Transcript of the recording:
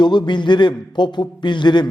Yolu bildirim, pop-up bildirim.